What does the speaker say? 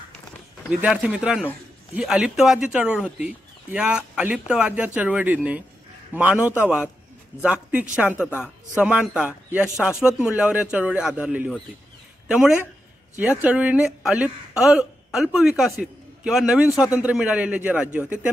विद्यार्थी मित्रांनो, ही अलिप्तवादी चळवळ होती. या अलिप्तवाद या चळवळीने मानवतावाद, जागतिक शांतता, समानता या शाश्वत मूल्यावर या चळवळी आधारलेली होती. त्यामुळे या चळवळीने अल्पविकसित किंवा नवीन स्वातंत्र्य मिळालेले जे राज्य होते.